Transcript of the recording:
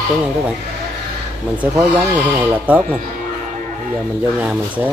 Nha các bạn. Mình sẽ phối giống như thế này là tốt nè. Bây giờ mình vô nhà mình sẽ.